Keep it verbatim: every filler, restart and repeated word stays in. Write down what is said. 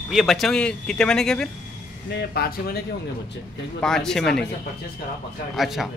ये बच्चों की कितने महीने के फिर? नहीं, पाँच छः महीने के होंगे बच्चे, पाँच छः महीने के। परचेज करा पक्का। अच्छा।